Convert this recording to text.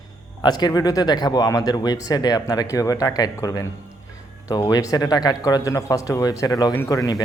আজকের ভিডিওতে দেখাবো আমাদের ওয়েবসাইটে আপনারা কীভাবে টাকা অ্যাড করবেন। তো ওয়েবসাইটে টাকা অ্যাড করার জন্য ফার্স্টে ওয়েবসাইটে লগ ইন করে নেবেন।